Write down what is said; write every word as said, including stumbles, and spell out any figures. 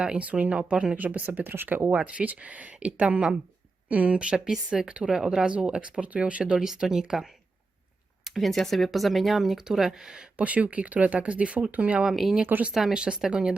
Insulinoopornych, żeby sobie troszkę ułatwić. I tam mam mm, przepisy, które od razu eksportują się do Listonika. Więc ja sobie pozamieniałam niektóre posiłki, które tak z defaultu miałam i nie korzystałam jeszcze z tego. Nie.